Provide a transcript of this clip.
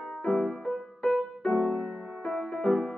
(no speech)